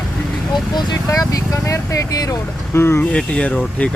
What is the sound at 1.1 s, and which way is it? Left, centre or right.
Speech, left.